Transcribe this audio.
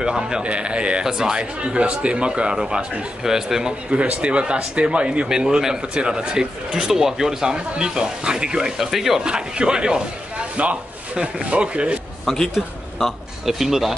Hører ham her. Ja. Præcis. Right. Du hører stemmer, gør du, Rasmus. Hører jeg stemmer? Du hører stemmer. Der er stemmer inde i hovedet, der fortæller dig ting. Du stod og gjorde det samme lige før. Nej, det gjorde jeg ikke. Ja, det gjorde du. Nej, det gjorde jeg ikke. Nå, okay. Hvordan gik det? Nå, jeg filmede dig.